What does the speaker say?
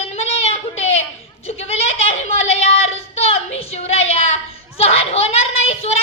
जन्मले या कुठे, झुकविले त्या हिमालया, रुसतो आम्ही शिवराया. सहन होणार नाही.